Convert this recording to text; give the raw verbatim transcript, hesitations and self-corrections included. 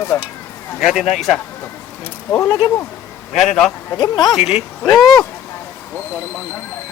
Lagyan natin ng isa. Ito. Oo, oh, lagyan mo. Lagyan natin to. Lagyan mo na. Chili. Oo! Oh, para manghang.